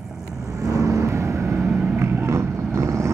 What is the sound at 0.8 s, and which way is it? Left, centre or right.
Vehicle, right.